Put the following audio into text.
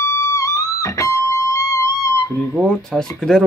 그리고 다시 그대로.